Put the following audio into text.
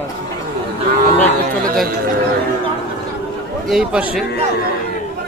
আমরা একটু চলে যাই এই পাশে।